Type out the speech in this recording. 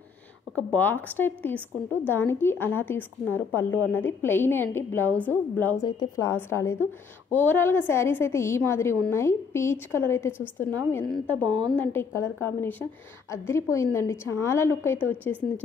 ఒక box type తీసుకుంటూ దానికి అలా తీసుకున్నారు. పళ్ళు అన్నది ప్లెయినే అండి. బ్లౌజ్ అయితే ఫ్లాస్ రాలేదు. ఓవరాల్గా శారీస్ అయితే ఈ మాదిరి ఉన్నాయి. పీచ్ కలర్ అయితే చూస్తున్నాం, ఎంత బాగుందంటే ఈ కలర్ కాంబినేషన్ అదిరిపోయిందండి. చాలా లుక్ అయితే వచ్చేసింది.